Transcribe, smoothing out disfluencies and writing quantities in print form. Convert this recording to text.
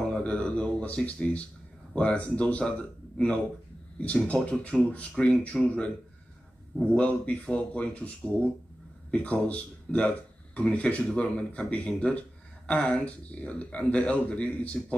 The over 60s. Well, those are, it's important to screen children well before going to school because their communication development can be hindered, and the elderly, it's important.